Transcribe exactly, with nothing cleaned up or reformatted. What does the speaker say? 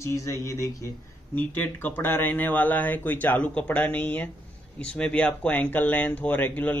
चीज़ है। ये देखिए नीटेड कपड़ा रहने वाला है, कोई चालू कपड़ा नहीं है। इसमें भी आपको एंकल लेंथ और रेगुलर।